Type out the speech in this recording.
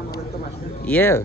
Yeah.